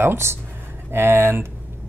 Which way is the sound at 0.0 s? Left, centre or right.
Right.